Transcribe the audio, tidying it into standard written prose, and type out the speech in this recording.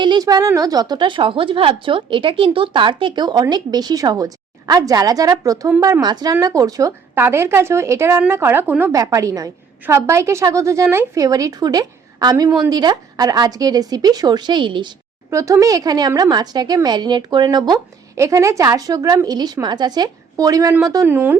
ইলিশ বানানো যতটা সহজ ভাবছো, এটা কিন্তু তার থেকেও অনেক বেশি সহজ। আর যারা যারা প্রথমবার মাছ রান্না করছো তাদের কাছেও এটা রান্না করা কোনো ব্যাপারই নয়। সবাইকে স্বাগত জানাই ফেভারিট ফুডে। আমি মন্দিরা, আর আজকের রেসিপি সর্ষে ইলিশ। প্রথমে এখানে আমরা মাছটাকে ম্যারিনেট করে নেব। এখানে 400 গ্রাম ইলিশ মাছ আছে, পরিমাণ মতো নুন।